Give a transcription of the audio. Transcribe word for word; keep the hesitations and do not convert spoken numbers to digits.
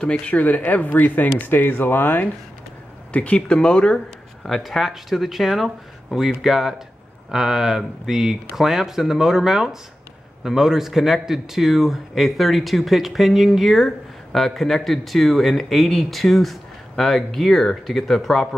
To make sure that everything stays aligned, to keep the motor attached to the channel, we've got uh, the clamps and the motor mounts. The motor's connected to a thirty-two pitch pinion gear, uh, connected to an eighty tooth uh, gear to get the proper